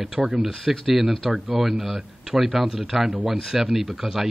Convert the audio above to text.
I torque them to 60 and then start going 20 pounds at a time to 170 because I